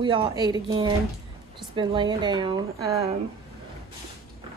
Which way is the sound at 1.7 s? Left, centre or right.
Centre.